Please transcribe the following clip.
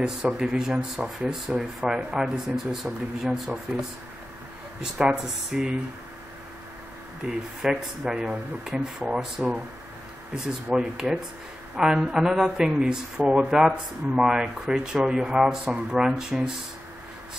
A subdivision surface. So if I add this into a subdivision surface, you start to see the effects that you're looking for. So this is what you get. And another thing is, for that my creature, you have some branches.